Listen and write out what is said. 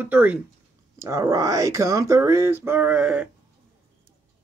3. All right, come through, Spirit.